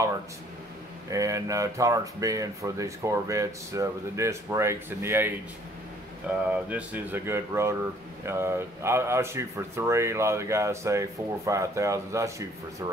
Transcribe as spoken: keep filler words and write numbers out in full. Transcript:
Tolerance, and uh, tolerance being for these Corvettes uh, with the disc brakes and the age. Uh, this is a good rotor. Uh, I, I shoot for three. A lot of the guys say four or five thousands. I shoot for three.